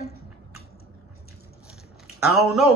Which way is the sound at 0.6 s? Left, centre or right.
Left.